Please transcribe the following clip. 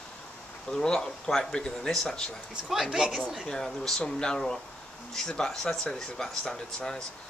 But they were a lot quite bigger than this actually. It's quite big, isn't it? Yeah, and there was some narrower. This is about, I'd say this is about standard size.